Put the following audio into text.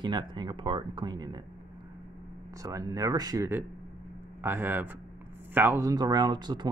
That thing apart and cleaning it. So I never shoot it. I have thousands of rounds of